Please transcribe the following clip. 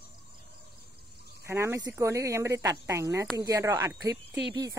คะน้าเม็กซิโกนี่ก็ยังไม่ได้ตัดแต่งนะจริงๆเราอัดคลิปที่พี่